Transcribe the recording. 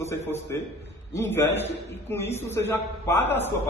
Você fosse ter, investe e com isso você já paga a sua